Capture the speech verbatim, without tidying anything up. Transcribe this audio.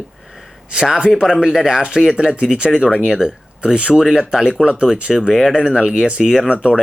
ഷാഫി പറമ്പിലിന്റെ രാഷ്ട്രീയത്തിലെ തിരിച്ചടി തുടങ്ങിയത് തൃശ്ശൂരിലെ തളിക്കുളത്ത് വെച്ച് വേടന് നൽകിയ സ്വീകരണത്തോടെ.